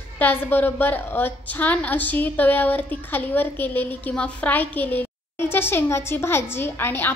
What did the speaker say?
त्याचबरोबर छान अशी तव्यावरती खालीवर केलेली किंवा फ्राय केलेली शेंगाची भाजी आणि.